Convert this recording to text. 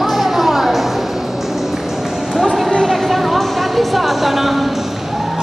Lionheart. 69 on Täti Saatana.